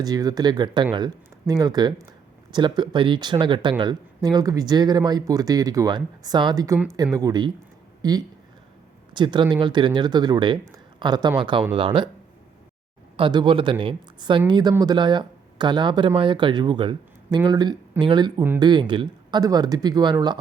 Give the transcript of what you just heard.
ജീവിതത്തിലെ ഘട്ടങ്ങൾ നിങ്ങൾക്ക് ചില പരീക്ഷണ ഘട്ടങ്ങൾ നിങ്ങൾക്ക് വിജയകരമായി പൂർത്തീകരിക്കുവാൻ സാധിക്കും എന്നുകൂടി ഈ ചിത്രം നിങ്ങൾ തിരഞ്ഞെടുത്തതിലൂടെ അർത്ഥമാക്കാവുന്നതാണ്. അതുപോലെ തന്നെ സംഗീതം മുതലായ കലാപരമായ കഴിവുകൾ നിങ്ങളിൽ ഉണ്ട് എങ്കിൽ അത് വർദ്ധിപ്പിക്കുവാനുള്ള.